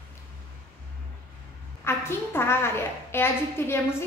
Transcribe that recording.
A quinta área é a difteria musical.